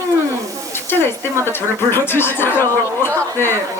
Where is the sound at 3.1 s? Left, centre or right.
Right.